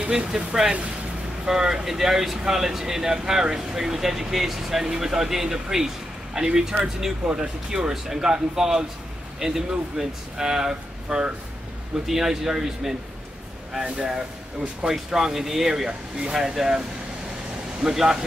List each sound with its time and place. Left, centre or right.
0.0 s speech: right
17.8 s speech: centre